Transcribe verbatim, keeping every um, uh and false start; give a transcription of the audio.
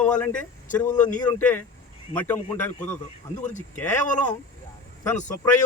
అవ్వాలంటే చెరువుల్లో నీరుంటే మట్టి అమ్ముకుంటానికి కుదరదు. అందుగురించి కేవలం తన స్వప్రయో.